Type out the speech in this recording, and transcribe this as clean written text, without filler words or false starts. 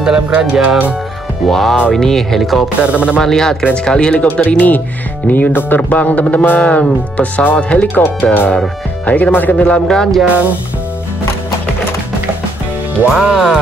Dalam keranjang. Wow, ini helikopter teman-teman. Lihat, keren sekali helikopter ini. Ini untuk terbang teman-teman. Pesawat helikopter. Ayo kita masukkan ke dalam keranjang. Wow.